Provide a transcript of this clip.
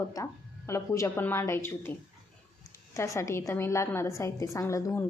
होता. मला पूजा पण मांडायची होती, त्यासाठी इथं मी लागणारं साहित्य चांगलं धुवून.